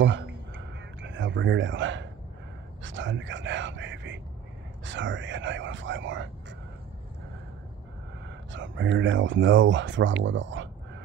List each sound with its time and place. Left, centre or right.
0.0 s a sound: right
1.0 s speech: right
8.5 s speech: right